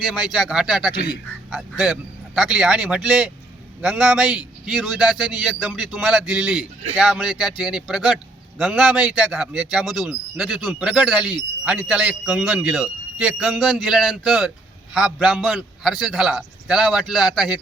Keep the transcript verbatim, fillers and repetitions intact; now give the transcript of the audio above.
माईच्या घाटा टाकली आ- द- टाकली आणि म्हटले, गंगामाई, ही रोहिदासांनी एक दमडी तुम्हाला दिलेली. त्यामुळे त्या ठिकाणी प्रगट गंगामाई त्या घा याच्यामधून नदीतून प्रगट झाली आणि त्याला एक कंगन दिलं. ते कंगन दिल्यानंतर हा ब्राह्मण हर्ष झाला. त्याला वाटलं आता हे.